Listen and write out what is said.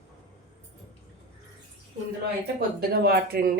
ఇందులో అయితే కొద్దిగా వాటర్ అండి.